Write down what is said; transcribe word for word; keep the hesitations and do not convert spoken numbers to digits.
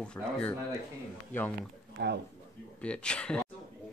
That was Over here, the night I came. Young Ow. bitch.